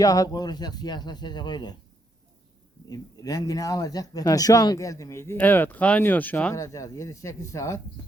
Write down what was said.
Koyulacak, siyahlaşacak öyle. Rengini alacak. Beton Ha, şu an- geldi miydi? Evet, kaynıyor şu an. Çıkaracağız. 7-8 saat.